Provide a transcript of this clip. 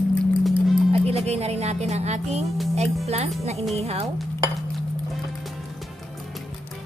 At ilagay na rin natin ang ating eggplant na inihaw.